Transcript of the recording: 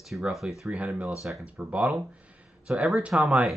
To roughly 300 milliseconds per bottle. So every time I